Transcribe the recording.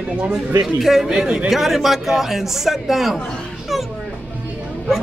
Vicky. She came in and got in my car and sat down.